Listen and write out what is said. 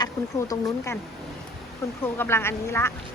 อัดคุณครูตรงนู้นกัน คุณครูกำลังอันนี้ละ